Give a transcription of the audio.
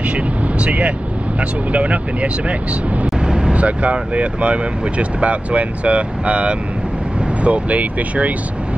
So yeah, that's what we're going up in the SMX. So currently at the moment we're just about to enter Thorpe Lee Fisheries.